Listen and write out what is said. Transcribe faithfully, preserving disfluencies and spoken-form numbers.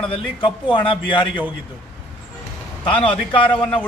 ಕಪ್ಪು ಹಣ ಬಿಹಾರಿಗೆ ಹೋಗಿದ್ದು. ತಾನು ಅಧಿಕಾರವನ್ನು.